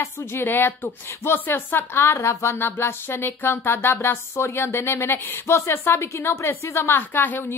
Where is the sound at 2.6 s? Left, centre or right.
Left.